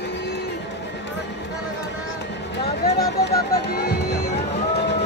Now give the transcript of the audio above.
Radhe Radhe Baba ji.